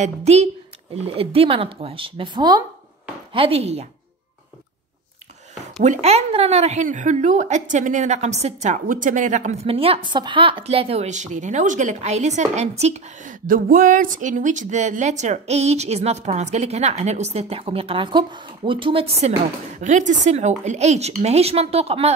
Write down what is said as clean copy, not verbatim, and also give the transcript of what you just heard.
D، ال D ما ننطقوهاش، مفهوم؟ هذه هي. والآن رانا رايحين نحلو التمرين رقم 6 والتمرين رقم 8، صفحة 23. هنا واش قال لك؟ I listen and tick the words in which the letter H is not pronounced. قال لك هنا الأستاذ تاعكم يقرا لكم وأنتم تسمعوا، غير تسمعوا ال H ماهيش منطوق.